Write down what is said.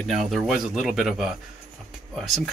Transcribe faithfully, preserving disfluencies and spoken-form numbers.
Now there was a little bit of a, a, a some